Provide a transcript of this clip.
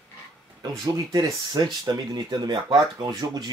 É um jogo interessante também do Nintendo 64, que é um jogo de